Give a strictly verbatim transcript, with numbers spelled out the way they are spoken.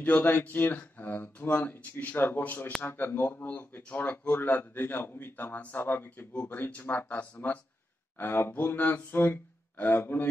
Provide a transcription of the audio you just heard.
Videodan keyin tuman ichki ishlar boshlig'i Shavkat Normurodovga chora ko'riladi degan umiddaman. Sababiki bu birinchi martasi emas. Bundan so'ng buni.